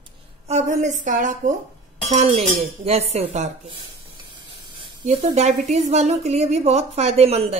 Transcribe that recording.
अब हम इस काढ़ा को छान लेंगे गैस से उतार के। ये तो डायबिटीज वालों के लिए भी बहुत फायदेमंद है।